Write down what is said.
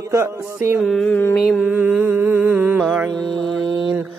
وكأس من معين.